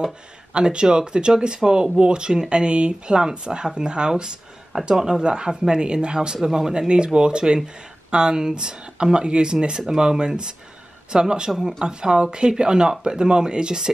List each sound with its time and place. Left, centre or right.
0.5 s speech: right